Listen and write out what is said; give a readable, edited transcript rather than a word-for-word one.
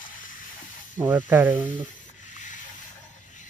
વધારે ઊંડું.